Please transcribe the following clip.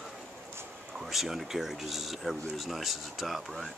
Of course, the undercarriage is every bit as nice as the top, right?